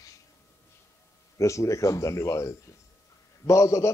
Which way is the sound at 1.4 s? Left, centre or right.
Left.